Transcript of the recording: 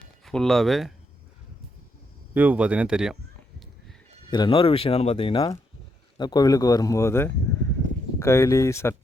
ஃபுல்லாகவே வியூ பார்த்தீங்கன்னா தெரியும். இதில் இன்னொரு விஷயம் என்னென்னு பார்த்தீங்கன்னா, இந்த கோவிலுக்கு வரும்போது கைலி சட்டை.